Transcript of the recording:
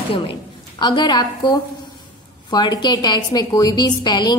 Document. अगर आपको word के टेक्स्ट में कोई भी स्पेलिंग